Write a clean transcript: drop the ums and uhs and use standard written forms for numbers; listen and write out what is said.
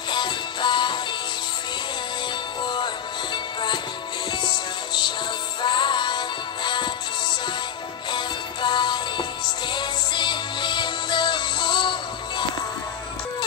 Everybody's feeling warm and bright. It's such a fine and natural sight. Everybody's dancing in the moonlight.